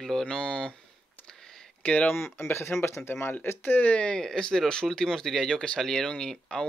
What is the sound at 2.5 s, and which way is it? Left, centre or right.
Speech, left.